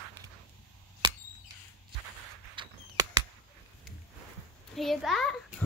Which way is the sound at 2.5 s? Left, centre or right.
Centre.